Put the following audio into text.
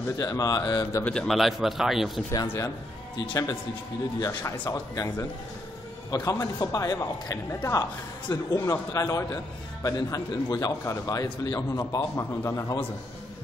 Da wird ja immer live übertragen hier auf den Fernsehern. Die Champions League Spiele, die ja scheiße ausgegangen sind. Aber kaum waren die vorbei, war auch keiner mehr da. Es sind oben noch drei Leute bei den Hanteln, wo ich auch gerade war. Jetzt will ich auch nur noch Bauch machen und dann nach Hause.